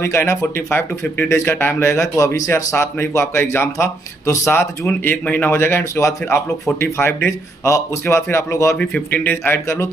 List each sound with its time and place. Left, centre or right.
0.0 s speech: left
1.0 s speech: left
2.1 s speech: left
2.7 s speech: left
3.7 s speech: left
4.5 s speech: left
9.1 s speech: left